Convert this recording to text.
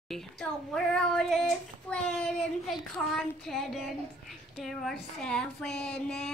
The world is split into continents. There are 7.